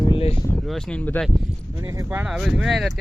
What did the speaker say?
રોશની બધા વીણે પાણા હવે વીણાય.